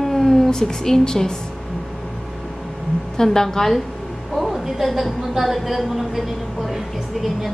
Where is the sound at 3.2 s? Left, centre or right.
Centre.